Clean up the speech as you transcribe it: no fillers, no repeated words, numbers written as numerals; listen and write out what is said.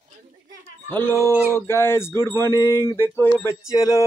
Hello guys, good morning. देखो ये बच्चे लोग।